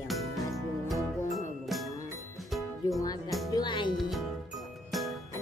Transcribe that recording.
जुआ जुआई।